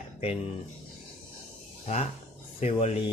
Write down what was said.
เป็น พระศิวลี